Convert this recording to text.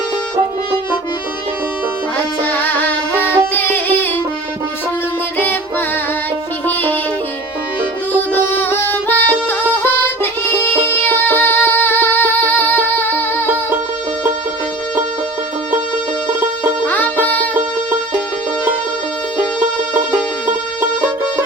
পাছা হাতে পুষলুম রে পাখি দুধ ভাত দিয়া। আমার।